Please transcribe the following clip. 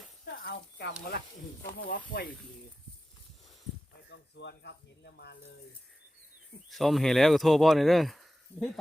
เอากำมาละก็มาว่าค่อยอีก ไม่ต้องชวนครับเห็นแล้วมาเลย ซ่อมเหแล้วก็โทรบอกหน่อยเด้อ